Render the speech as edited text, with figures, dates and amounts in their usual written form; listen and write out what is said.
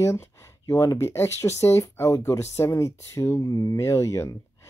You want to be extra safe, I would go to 72 million.